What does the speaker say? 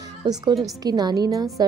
उसको उसकी नानी ना सर।